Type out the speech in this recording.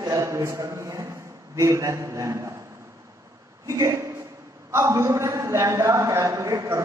Calculate करनी है, wavelength lambda. ठीक है, अब wavelength lambda calculate करने।